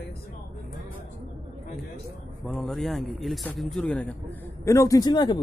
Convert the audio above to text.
Balonlari yangi, 58 ming yurgan ekan. 16-yilmi aka bu?